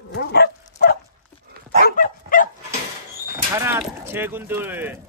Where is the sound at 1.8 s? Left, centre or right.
Left.